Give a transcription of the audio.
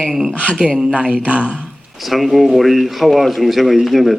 하겠나이다. 상구보리 하와 중생의 이념에.